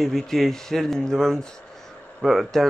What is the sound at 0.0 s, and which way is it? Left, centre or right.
Speech, centre.